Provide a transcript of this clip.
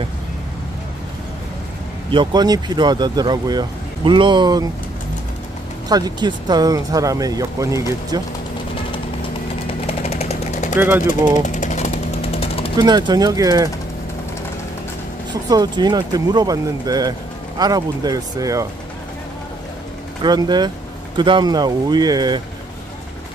여권이 필요하다더라고요. 물론 타지키스탄 사람의 여권이겠죠. 그래가지고 그날 저녁에 숙소 주인한테 물어봤는데 알아본다 했어요. 그런데 그 다음날 오후에.